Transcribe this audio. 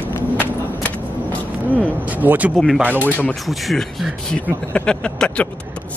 我就不明白了，为什么出去一天带这么多东西。